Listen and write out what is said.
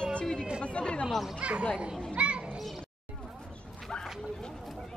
Чудики, посмотри на мамочку, зайка.